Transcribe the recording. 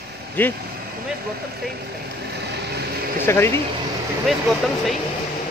जी। उमेश गौतम से ही। किससे खरीदी? उमेश गौतम से ही।